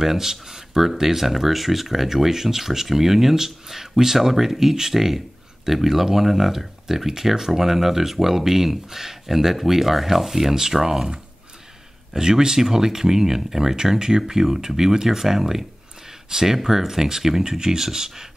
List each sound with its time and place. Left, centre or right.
0.0 s speech: centre
12.1 s speech: right